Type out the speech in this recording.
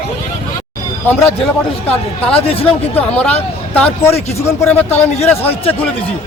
আমরা জেলা পার্টি তালা দিয়েছিলাম, কিন্তু আমরা তারপরে কিছুক্ষণ পরে আমরা তালা নিজেরা স্বইচ্ছা খুলে দিয়েছি।